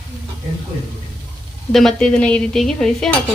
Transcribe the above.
ಇದು ಮತ್ತೆ ಇದನ್ನು ಈ ರೀತಿಯಾಗಿ ಹೊಳಿಸಿ ಹಾಕೊಳ್ಳಿ.